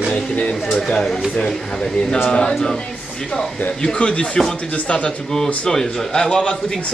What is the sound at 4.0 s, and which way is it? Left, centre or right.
Speech, left.